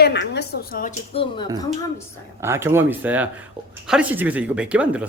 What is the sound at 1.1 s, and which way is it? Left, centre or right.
Speech, centre.